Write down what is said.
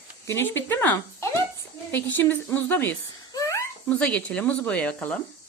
Güneş bitti mi? Evet. Peki şimdi muzda mıyız? Muza geçelim. Muzu boyaya bakalım.